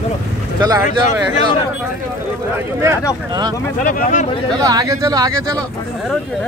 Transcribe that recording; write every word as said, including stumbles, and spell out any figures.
चलो हट जाओ भाई, हट जाओ। चलो आगे चलो, आगे चलो।